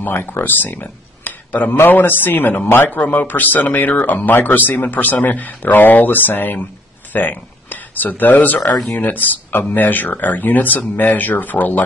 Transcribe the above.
Microsiemen. But a mho and a siemen, a micromho per centimeter, a microsiemen per centimeter, they're all the same thing. So those are our units of measure, our units of measure for